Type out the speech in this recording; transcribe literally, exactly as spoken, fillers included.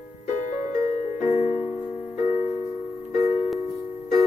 (no speech)